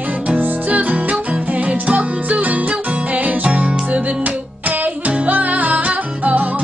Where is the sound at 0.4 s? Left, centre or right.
Right.